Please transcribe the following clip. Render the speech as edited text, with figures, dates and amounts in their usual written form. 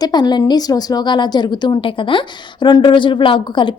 పనులన్నీ స్లో స్లోగా అలా జరుగుతూ ఉంటాయి కదా. 2 రోజులు వ్లాగ్ కలిపి.